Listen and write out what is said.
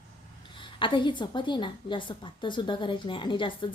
आता ही चपाती आहे ना जास्त पातळसुद्धा करायची नाही आणि जास्त.